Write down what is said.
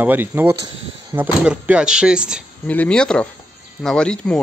Наварить. Ну вот, например, 5-6 миллиметров наварить можно.